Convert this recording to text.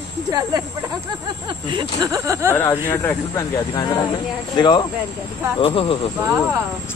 और आज नया ट्रैकसूट पहन के आया, दिखाएं जरा, दिखाओ। ओहो।